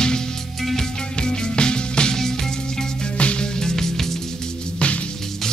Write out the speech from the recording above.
(no speech)